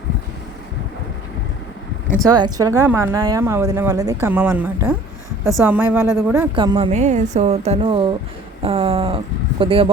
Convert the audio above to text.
So యాక్చువల్గా మా అన్నయ్య మా వదిన వాళ్ళది ఖమ్మం అనమాట. సో అమ్మాయి వాళ్ళది కూడా ఖమ్మమే. సో తను కొద్దిగా.